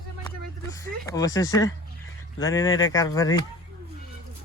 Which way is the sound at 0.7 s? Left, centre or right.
Centre.